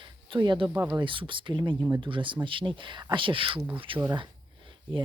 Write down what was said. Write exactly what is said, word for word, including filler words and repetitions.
То я додавала і суп з пельменями дуже смачний, а ще шубу вчора. Я.